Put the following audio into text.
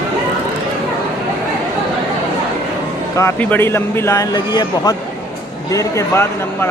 काफ़ी बड़ी लंबी लाइन लगी है, बहुत देर के बाद नंबर।